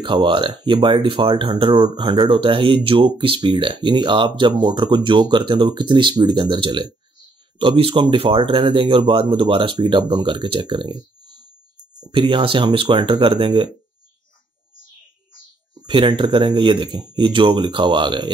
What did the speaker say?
लिखा हुआ आ रहा है। ये बाय डिफ़ॉल्ट 100 होता है। ये जोग की स्पीड है, यानी आप जब मोटर को जोग करते हैं तो वो कितनी स्पीड के अंदर चले। तो अभी इसको हम डिफ़ॉल्ट रहने देंगे और बाद में दोबारा speed up down करके चेक करेंगे। फिर यहाँ से हम इसको एंटर कर देंगे, फिर एंटर करेंगे, ये देखें ये जोग लिखा हुआ आ गया।